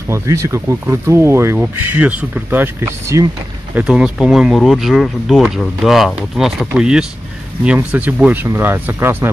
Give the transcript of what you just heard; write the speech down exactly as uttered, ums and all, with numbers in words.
Смотрите, какой крутой, вообще супер тачка Steam. Это у нас, по-моему, Роджер Доджер. Да, вот у нас такой есть. Мне он, кстати, больше нравится. Красная.